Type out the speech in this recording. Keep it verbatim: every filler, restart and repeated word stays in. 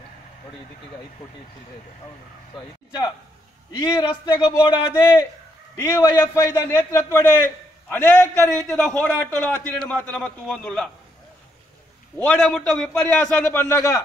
ನೋಡಿ, ಇದಕ್ಕೀಗ ಐದು ಕೋಟಿ ಚಿಲ್ಲರೆ ಇದೆ. ಸೊ ಈ ರಸ್ತೆಗೆ ಬೋಡಾದೆ ಡಿವೈಎಫ್ಐ the ನೇತೃತ್ವಡೆ ಅನೇಕ ರೀತಿಯ ಹೋರಾಟಗಳು ಆಚರಣೆ ಮಾತ್ರ ಮತ್ತು ಒಂದುಲ್ಲ. ಓಡೆ ಮುಟ್ಟ ವಿಪರ್ಯಾಸ ಬಂದಾಗ.